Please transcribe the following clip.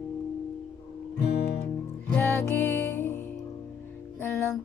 Lagi na lang.